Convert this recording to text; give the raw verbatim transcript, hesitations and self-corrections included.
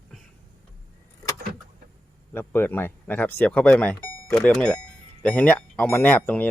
แล้วเปิดใหม่นะครับ เสียบเข้าไปใหม่ ตัวเดิมนี่แหละ แต่ทีเนี้ยเอามาแนบตรงนี้